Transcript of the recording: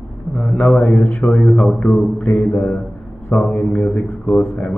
Now I will show you how to play the song in MuseScore 7.